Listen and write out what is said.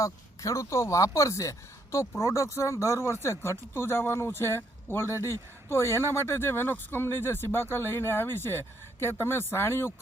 ખેડૂતો વાપરશે તો પ્રોડક્શન દર વર્ષે ઘટતું જવાનું છે ઓલરેડી. તો એના માટે જે વેનોક્સ કંપની જે સિબાકા લઈને આવી છે કે તમે સાણિયું.